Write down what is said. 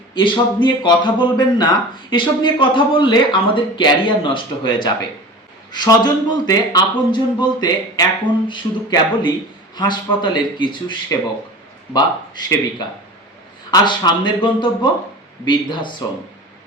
এসব নিয়ে কথা বলবেন না, এসব নিয়ে কথা বললে আমাদের ক্যারিয়ার নষ্ট হয়ে যাবে। স্বজন বলতে, আপনজন বলতে এখন শুধু কেবলই হাসপাতালের কিছু সেবক বা সেবিকা, আর সামনের গন্তব্য বৃদ্ধাশ্রম।